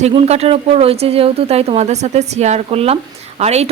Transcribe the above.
সেগুন কাঠের ওপর রয়েছে যেহেতু, তাই তোমাদের সাথে শেয়ার করলাম। আর এই